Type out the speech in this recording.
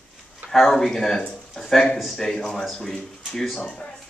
How are we going to affect the state unless we do something?